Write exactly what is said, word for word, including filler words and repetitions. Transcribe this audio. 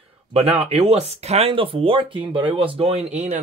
But now it was kind of working, but it was going in and